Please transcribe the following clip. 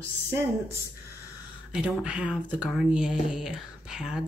Since I don't have the Garnier pads.